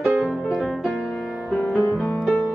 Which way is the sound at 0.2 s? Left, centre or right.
Centre.